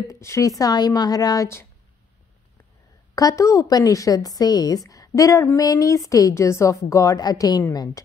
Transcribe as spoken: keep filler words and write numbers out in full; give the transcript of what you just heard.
Sri Sai Maharaj. Katha Upanishad says there are many stages of God attainment.